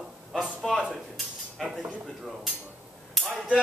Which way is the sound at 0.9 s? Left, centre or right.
Centre.